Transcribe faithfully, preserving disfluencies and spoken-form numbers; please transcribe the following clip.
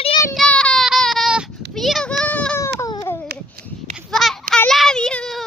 I love you.